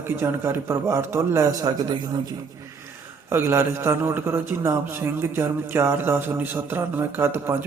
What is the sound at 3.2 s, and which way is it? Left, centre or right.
A man's voice, right.